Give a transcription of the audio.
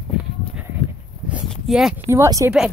Yeah, you might see a bit of